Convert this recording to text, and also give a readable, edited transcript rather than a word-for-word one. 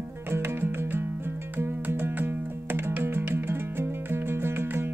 (no speech)